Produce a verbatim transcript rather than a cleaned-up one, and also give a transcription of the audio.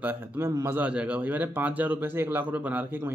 है, तुम्हें मज़ा आ जाएगा भाई। मैंने पाँच हज़ार रुपये से एक लाख रुपये बना रखे एक महीने।